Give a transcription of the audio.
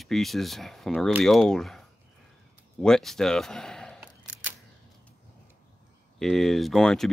Pieces from the really old wet stuff is going to be.